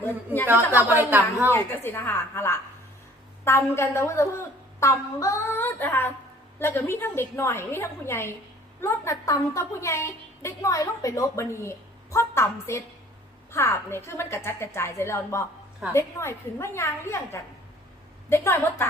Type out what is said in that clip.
หยัง แต่บ่ได้ตำเฮา จังซี่นะคะ หั่นล่ะ ตำกันตะพื้ตะพื้ ตำเบิดนะคะ แล้วก็มีทั้งเด็กน้อย มีทั้งผู้ใหญ่ รถน่ะตำแต่ผู้ใหญ่ เด็กน้อยลงไปหลบ บัดนี้พอตำเสร็จ ภาพเนี่ยคือมันกระจัดกระจายเสร็จแล้วแม่นบ่ ค่ะ เด็กน้อยขึ้นมาย่างเรียงกัน เด็กน้อยบ่ต